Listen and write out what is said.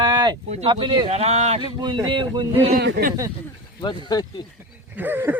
આ પેલી બુંદી બુંદી બધું.